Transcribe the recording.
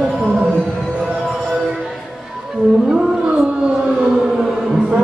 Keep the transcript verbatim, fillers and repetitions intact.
Ooh.